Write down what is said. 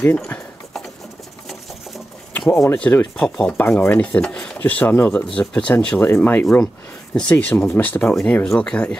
In. What I want it to do is pop or bang or anything, just so I know that there's a potential that it might run. You can see someone's messed about in here as well, can't you?